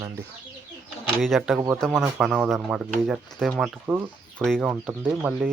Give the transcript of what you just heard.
Grease అట్టకపోతే మనకు పని అవ్వదు అనమాట. గ్రీజ్ అట్టితే మటుకు ఫ్రీగా ఉంటుంది. మళ్ళీ.